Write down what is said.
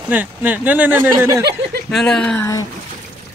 Nah, nah, nah. Alah.